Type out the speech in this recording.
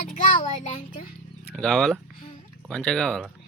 गावाला. गावाला? कोणत्या गावाला?